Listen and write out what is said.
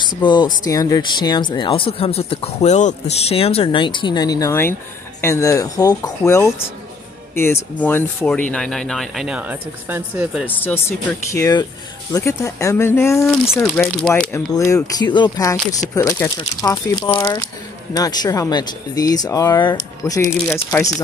Standard shams, and it also comes with the quilt. The shams are $19.99, and the whole quilt is $149.99. I know that's expensive, but it's still super cute. Look at the M&Ms. They're red, white, and blue. Cute little package to put like at your coffee bar. Not sure how much these are. Wish I could give you guys prices.